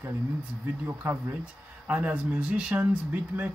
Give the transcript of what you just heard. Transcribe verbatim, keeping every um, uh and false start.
Needs video coverage, and as musicians, beatmakers.